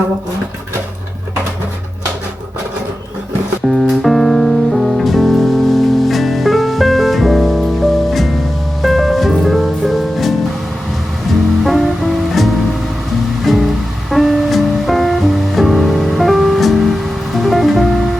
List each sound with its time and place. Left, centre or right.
3.7 s music: centre
11.6 s music: centre